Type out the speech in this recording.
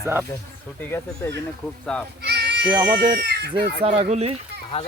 চাপ। ছুটে গেছে তো, এই জন্য খুব চাপ। তো আমাদের যে চারাগুলি।